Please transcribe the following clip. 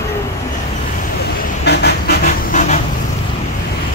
(no speech)